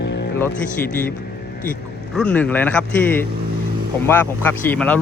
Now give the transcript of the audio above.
เป็นรถที่ขี่ดี อีกรุ่นหนึ่งเลยนะครับ ที่ ผมว่าผมขับขี่มาแล้ว